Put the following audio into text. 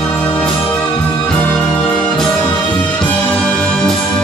(no speech)